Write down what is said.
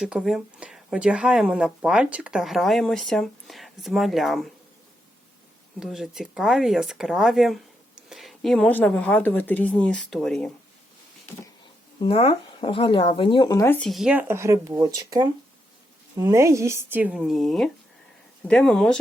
Одягаємо на пальчик та граємося з малям. Дуже цікаві, яскраві, і можна вигадувати різні історії. На галявині у нас є грибочки неїстівні, де ми можемо